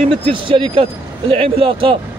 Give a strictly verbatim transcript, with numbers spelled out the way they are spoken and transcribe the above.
يمثل الشركات العملاقة.